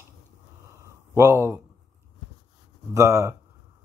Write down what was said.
Well, the